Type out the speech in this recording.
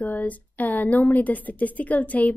Because normally the statistical table